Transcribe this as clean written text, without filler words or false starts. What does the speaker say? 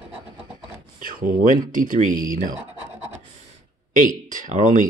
23, no. 8, our only